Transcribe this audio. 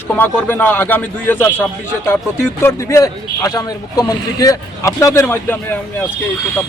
ক্ষমা করবে না। আগামী 2026-এ তার প্রত্যুত্তর দিবে আসামের মুখ্যমন্ত্রীকে। আপনাদের মাধ্যমে আমি আজকে এই কথা।